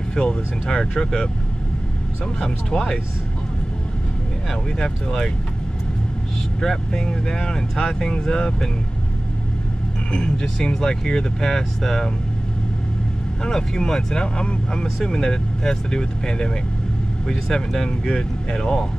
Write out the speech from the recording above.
Fill this entire truck up, sometimes twice. Yeah, we'd have to like strap things down and tie things up, and just seems like here the past I don't know, a few months, and I'm assuming that it has to do with the pandemic. We just haven't done good at all.